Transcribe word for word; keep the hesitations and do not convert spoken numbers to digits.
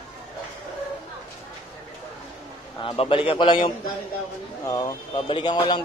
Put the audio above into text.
Ah, babalikan ko lang yung... Oo, babalikan ko lang.